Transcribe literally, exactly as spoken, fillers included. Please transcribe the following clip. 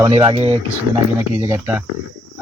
কারণ এর আগে কিছুদিন আগে নাকি এই জায়গায় একটা।